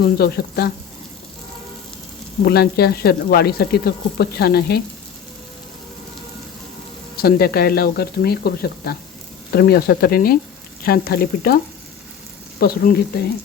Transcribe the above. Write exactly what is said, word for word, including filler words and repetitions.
घेऊन जाऊ शकता. मुलांच्या श वाढीसाठी तर खूपच छान आहे. संध्याकाळीला वगैरे तुम्ही हे करू शकता. तर मी अशा तऱ्हेने छान थालीपीठं पसरून घेत आहे.